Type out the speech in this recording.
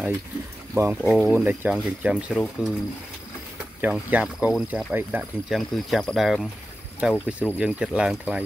ហើយបងប្អូនដែលចង់ចិញ្ចឹមជ្រូកគឺចង់ចាប់កូនចាប់អីដាក់ចិញ្ចឹមគឺចាប់ផ្ដើមទៅគឺជ្រូកយើងចិត្តឡើងថ្លៃ។